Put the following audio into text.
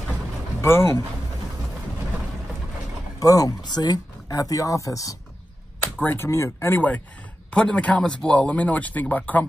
Boom. Boom. See? At the office. Great commute. Anyway, put in the comments below. Let me know what you think about